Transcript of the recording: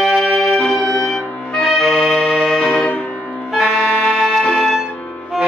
(no speech)